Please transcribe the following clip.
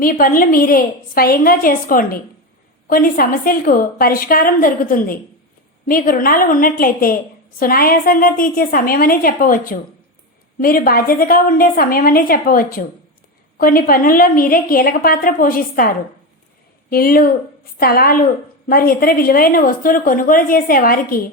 మీ పనులు మీరే స్వయంగా చేసుకోండి. కొన్ని సమస్యలకు పరిష్కారం దొరుకుతుంది. మీకు రుణాలు ఉన్నట్లయితే సునాయాసంగా తీర్చే సమయమనే చెప్పవచ్చు. మీరు బాధ్యతగా ఉండే సమయమనే చెప్పవచ్చు. కొన్ని పనుల్లో మీరే కీలక పాత్ర పోషిస్తారు. ఇల్లు, స్థలాలు మరియు ఇతర విలువైన వస్తువులు కొనుగోలు చేసే వారికి.